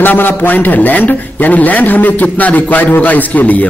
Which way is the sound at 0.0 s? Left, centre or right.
Left.